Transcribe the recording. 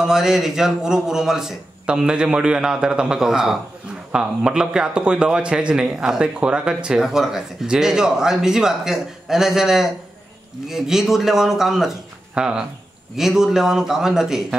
તમારે રિઝલ્ટ પૂરું પૂરું મળશે. તમને જે મળ્યું એના આધારે તમે કહો છો. હા, મતલબ કે આ તો કોઈ દવા છે જ નહીં, આ તો એક ખોરાક જ છે. ખોરાક જ છે. જે જો આ બીજી વાત કે એને છે ને ઘી દૂધ લેવાનું કામ નથી. ઘી દૂધ લેવાનું કામ જ નથી.